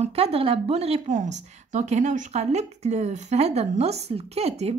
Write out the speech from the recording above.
Encadre la bonne réponse. Donc هنا واش قال لك في هذا النص الكاتب؟